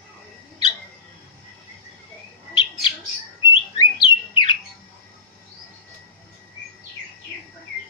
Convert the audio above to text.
(no speech)